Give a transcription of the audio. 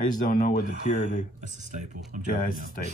I just don't know what the purity. That's a staple. I'm joking. Yeah, it's a staple.